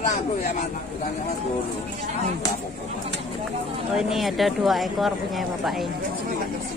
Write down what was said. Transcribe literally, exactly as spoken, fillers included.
Laku ya, Mas. Bukan Mas Bono. Hmm. Oh, ini ada dua ekor punya bapak ini.